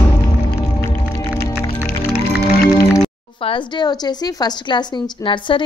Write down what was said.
First day వచ్చేసి first class నుంచి nursery.